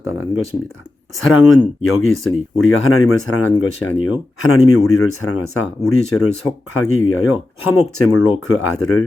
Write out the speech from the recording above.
것입니다. 사랑은 여기 있으니 우리가 하나님을 사랑한 것이 아니요 하나님이 우리를 사랑하사 우리 죄를 속하기 위하여 화목제물로 그 아들을